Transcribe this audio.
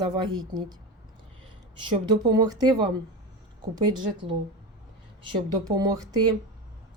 Завагітніть, щоб допомогти вам купити житло, щоб допомогти.